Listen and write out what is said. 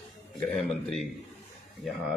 गृह मंत्री यहाँ।